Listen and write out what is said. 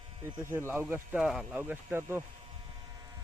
এই পাশে লাউ গাছটা তো।